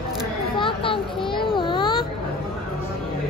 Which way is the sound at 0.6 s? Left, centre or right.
Centre.